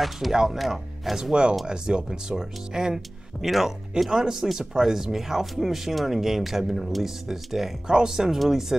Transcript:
Actually out now, as well as the open source. And you know, it honestly surprises me how few machine learning games have been released to this day. Carl Sims released